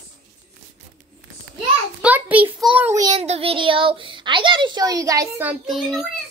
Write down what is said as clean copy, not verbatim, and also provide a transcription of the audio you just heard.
Yes. But before we end the video, I gotta show you guys something.